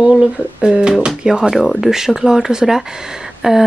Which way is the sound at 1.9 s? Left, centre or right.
Centre.